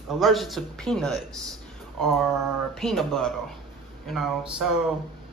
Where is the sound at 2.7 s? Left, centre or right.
Centre.